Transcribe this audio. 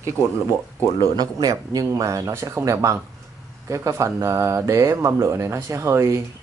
Cái cuộn lửa nó cũng đẹp nhưng mà nó sẽ không đẹp bằng cái phần đế mâm lửa này, nó sẽ hơi.